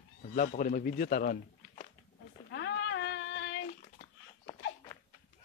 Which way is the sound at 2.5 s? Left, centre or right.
Left.